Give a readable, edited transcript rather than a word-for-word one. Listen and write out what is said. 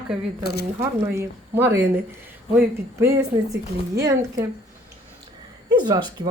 Від гарної Марини, моєї підписниці, клієнтки. І з Жашківа.